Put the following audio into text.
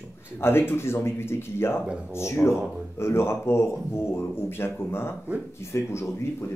Avec toutes les ambiguïtés qu'il y a sur le rapport au bien commun, qui fait qu'aujourd'hui, pour des